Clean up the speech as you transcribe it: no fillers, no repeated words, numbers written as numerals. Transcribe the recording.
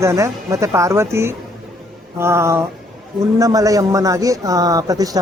ಇದ್ದಾನೆ ಮತ್ತು ಪಾರ್ವತಿ ಉನ್ನಮಲಯಮ್ಮನಾಗಿ ಪ್ರತಿಷ್ಠಾಪನೆ.